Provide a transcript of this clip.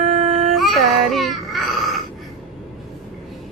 Daddy.